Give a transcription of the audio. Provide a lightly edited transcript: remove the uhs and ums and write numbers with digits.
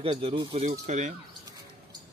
का ज़रूर प्रयोग करें।